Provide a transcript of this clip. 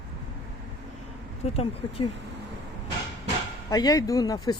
Хто там хотів? А я йду на фестиваль.